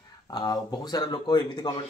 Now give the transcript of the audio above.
ଆଉ ବହୁତ ସାରା ଲୋକ ଏମିତି କମେଣ୍ଟ।